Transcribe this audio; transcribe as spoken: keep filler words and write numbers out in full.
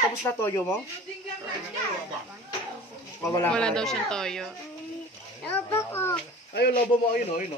Tapos na toyo mo? Oh, wala, Wala daw siyang toyo. Ay, yung lobo mo, ayun, oh, ayun, oh.